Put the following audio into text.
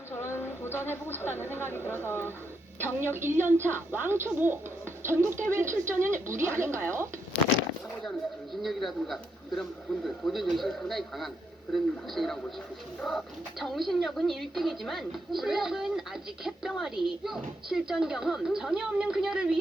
저런 도전해보고 싶다는 생각이 들어서. 경력 1년차 왕초보. 전국대회 출전은 무리 아닌가요? 하고자 하는 정신력이라든가 그런 부분들, 도전 정신이 상당히 강한 그런 학생이라고 볼 수 있겠습니다. 정신력은 1등이지만 실력은 아직 햇병아리. 실전 경험 전혀 없는 그녀를 위해.